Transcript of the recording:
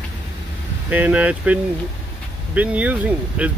And it's been using.